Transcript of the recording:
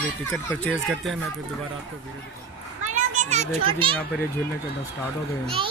ये ticket purchase करते हैं, मैं फिर दोबारा आपको वीडियो दिखाऊँ। ये देखिए जी, यहाँ पर ये झूले चलना स्टार्ट हो गए हैं।